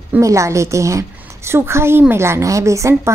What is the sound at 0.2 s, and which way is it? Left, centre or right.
A woman's voice, right.